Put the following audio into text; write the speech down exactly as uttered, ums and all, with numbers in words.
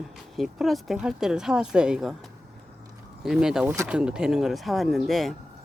이 플라스틱 활대를 사왔어요. 이거 일 미터 오십 정도 되는 거를 사왔는데.